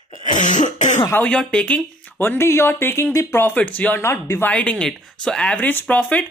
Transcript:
How you're taking? Only you're taking the profits, you're not dividing it. So average profit.